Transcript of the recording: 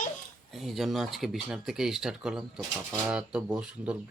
এই জন্য আজকে বিছনার থেকে স্টার্ট করলাম। তো পাপা তো বহু সুন্দর।